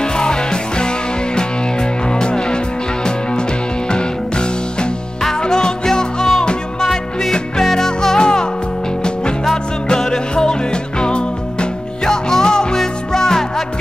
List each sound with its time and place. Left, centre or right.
0.0 s music: left
9.8 s music: left
12.1 s music: centre
12.7 s music: centre